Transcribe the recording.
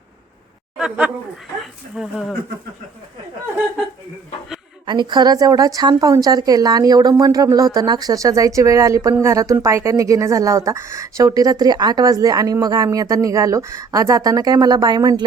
आणि खरंच एवढा छान पाहुणचार केला आणि एवढं मन रमलं होतं ना, अक्षरशः जायची वेळ आली पण घरातून पाय काय निघेना झाला होता. शेवटी रात्री 8 वाजले आणि मग आम्ही आता निघालो. जाताना काय मला बाय म्हटले.